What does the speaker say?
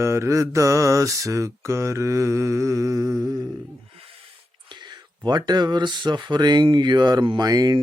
Ardas kar. Whatever suffering your mind